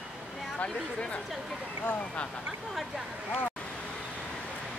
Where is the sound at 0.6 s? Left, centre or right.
Left.